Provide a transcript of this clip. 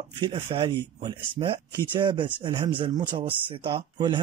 في الأفعال والأسماء كتابة الهمزة المتوسطة.